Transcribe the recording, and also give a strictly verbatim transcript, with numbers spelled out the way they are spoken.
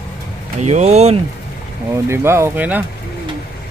Ayun. O, di ba? Okay na.